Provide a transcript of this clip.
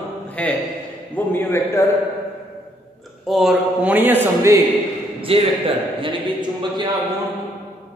है वो mu vector और कोणीय संवेग जे वेक्टर, यानी कि चुंबकीय आघूर्ण।